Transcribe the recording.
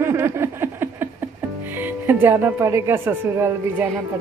जाना पड़ेगा, ससुराल भी जाना पड़ेगा।